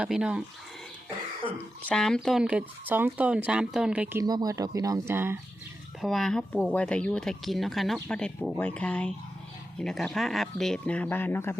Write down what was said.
พี่น้อง สามต้นก็สองต้นสามต้นก็กินบ่หมดดอกพี่น้องจ้า เพราะว่าเฮาปลูกไว้แต่อยู่แต่กินเนาะค่ะเนาะ บ่ได้ปลูกไว้ขาย นี่แหละค่ะ พาอัปเดตหน้าบ้านเนาะค่ะ